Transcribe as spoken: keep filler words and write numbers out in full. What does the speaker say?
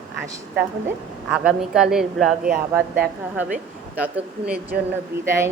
আসি তাহলে, আগামীকালের ব্লগে আবার দেখা হবে। ততক্ষণের জন্য বিদায়।